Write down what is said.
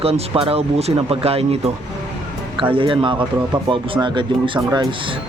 Seconds para ubusin ang pagkain nito. Kaya yan, mga katropa, paubos na agad yung isang rice.